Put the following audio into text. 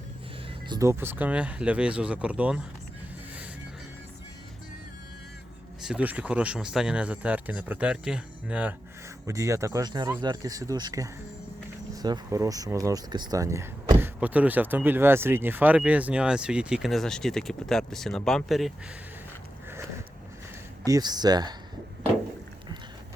З допусками для виїзду за кордон. Сідушки в хорошому стані, не затерті, не протерті. Не, водія також не роздерті сідушки. Все в хорошому, знову ж таки, стані. Повторюся, автомобіль весь в рідній фарбі, з нюансів є тільки незначні такі потертості на бампері. І все.